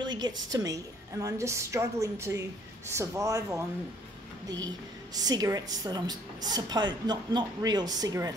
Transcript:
Really gets to me, and I'm just struggling to survive on the cigarettes that I'm supposed, not real cigarettes.